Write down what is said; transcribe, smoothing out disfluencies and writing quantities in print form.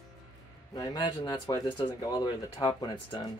And I imagine that's why this doesn't go all the way to the top when it's done.